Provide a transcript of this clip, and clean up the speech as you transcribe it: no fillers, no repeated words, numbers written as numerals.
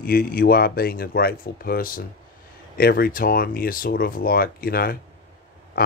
You are being a grateful person every time you sort of like, you know,